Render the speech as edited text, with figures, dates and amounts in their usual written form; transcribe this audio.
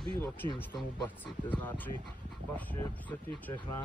Bilo čim što mu bacite, znači baš je što se tiče hrane.